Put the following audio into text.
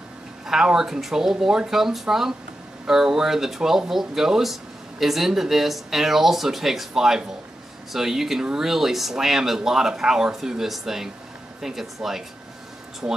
power control board comes from, or where the 12 volt goes, is into this, and it also takes 5 volt. So you can really slam a lot of power through this thing. I think it's like 20.